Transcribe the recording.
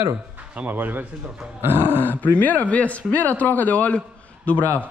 Ah, mas agora ele vai ser trocado. Ah, primeira vez, primeira troca de óleo do Bravo.